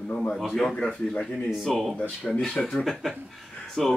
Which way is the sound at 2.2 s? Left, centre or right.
Centre.